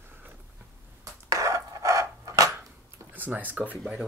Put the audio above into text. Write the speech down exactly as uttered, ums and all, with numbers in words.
That's nice coffee, by the way.